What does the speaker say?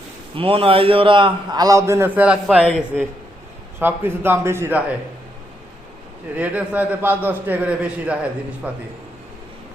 মনে হয় যে ওরা আলাউদ্দিনের চেরাক পায়ে গেছে, সব কিছু দাম বেশি রাখে, রেটের চাইতে 5-10 টাকা করে বেশি রাখে জিনিসপাতি।